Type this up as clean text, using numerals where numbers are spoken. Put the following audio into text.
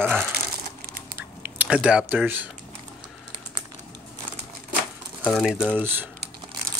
Adapters. I don't need those.